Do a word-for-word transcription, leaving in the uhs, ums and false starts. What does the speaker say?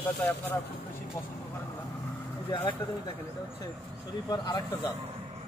তাই আপনারা খুব বেশি পছন্দ করেন না। এই যে আরেকটা জিনিস দেখেন, এটা হচ্ছে শরীফার আরেকটা জাত।